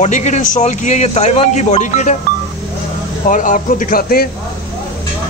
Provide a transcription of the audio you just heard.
Body kit install की है, ये ताइवान की बॉडी किट है और आपको दिखाते हैं।